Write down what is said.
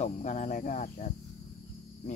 สมกันอะไรก็อาจจะ มี